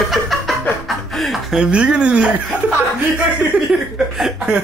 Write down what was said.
Amigo inimigo. Amigo inimigo.